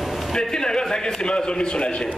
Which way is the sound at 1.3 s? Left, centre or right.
Left.